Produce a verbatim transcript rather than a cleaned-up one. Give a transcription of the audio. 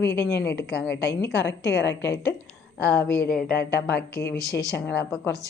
Video ഞാൻ എടുക്കാം കേട്ടോ. ഇനി കറക്റ്റ് കറക്റ്റായിട്ട് വീഡിയോ ഇടാം കേട്ടോ, ബാക്കി വിശേഷങ്ങൾ. അപ്പോൾ കുറച്ച്.